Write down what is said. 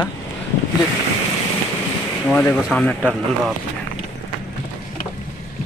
वहाँ देखो सामने टनल बाप।